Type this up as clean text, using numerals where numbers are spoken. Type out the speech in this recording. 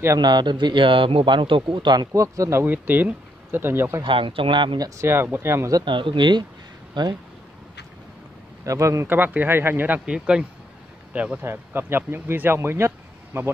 Em là đơn vị mua bán ô tô cũ toàn quốc, rất là uy tín, rất là nhiều khách hàng trong Nam nhận xe của bọn em là rất là ưng ý. Đấy. Dạ vâng, các bác thấy hay hãy nhớ đăng ký kênh để có thể cập nhật những video mới nhất mà bọn.